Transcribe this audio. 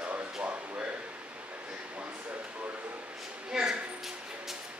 I always walk away. I take one step towards it. Here.